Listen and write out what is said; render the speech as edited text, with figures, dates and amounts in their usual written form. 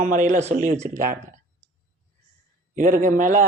முறையில் சொல்லி வச்சுருக்காங்க. இதற்கு மேலே.